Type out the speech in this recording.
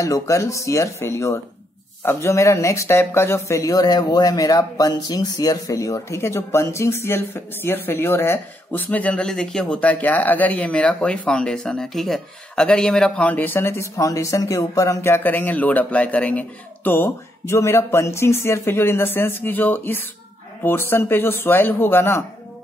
Local shear failure. अब जो मेरा नेक्स्ट टाइप का जो फेल्योर है वो है मेरा punching shear failure, ठीक है। जो punching shear failure है उसमें जनरली देखिए होता क्या है, अगर ये मेरा कोई फाउंडेशन है, ठीक है, अगर ये मेरा फाउंडेशन है तो इस फाउंडेशन के ऊपर हम क्या करेंगे, लोड अप्लाई करेंगे। तो जो मेरा punching shear failure in the sense की जो इस पोर्शन पे जो सॉइल होगा ना,